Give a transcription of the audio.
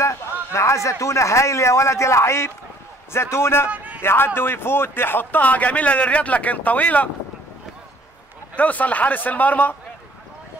مع زيتونه هايل يا ولد يا لعيب. زيتونه يعدي ويفوت، يحطها جميلة للرياض لكن طويلة توصل لحارس المرمى.